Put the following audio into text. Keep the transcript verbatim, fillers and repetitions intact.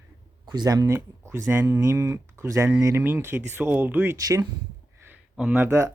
Kuzenli, kuzenim, kuzenlerimin kedisi olduğu için onlar da.